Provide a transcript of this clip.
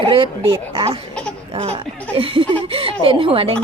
เลิศเด็ดอะก็ เป็นหัวแดง